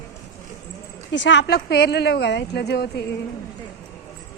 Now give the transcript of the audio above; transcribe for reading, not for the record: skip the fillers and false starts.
ఈ షాప్లకు పేర్లు లేవు కదా ఇట్లా జ్యోతి.